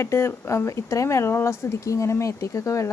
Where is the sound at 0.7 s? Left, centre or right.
Left.